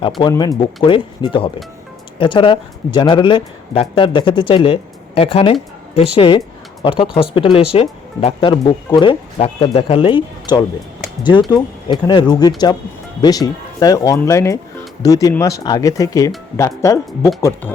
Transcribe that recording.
Appointment বুক করে নিতে হবে। এছাড়া জেনারেলে ডাক্তার দেখাতে চাইলে এখানে এসে, অর্থাৎ হসপিটালে এসে ডাক্তার বুক করে ডাক্তার দেখালেই চলবে। যেহেতু এখানে রুগীর চাপ বেশি, তাই অনলাইনে 2-3 মাস আগে থেকে ডাক্তার বুক করতে হয়।